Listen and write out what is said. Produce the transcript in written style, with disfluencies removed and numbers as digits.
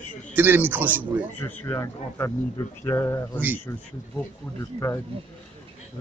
Tenez le micro, s'il vous plaît. Je suis un grand ami de Pierre. Oui. Je suis beaucoup de peine.